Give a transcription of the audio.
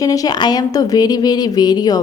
এসে I am তো very very very.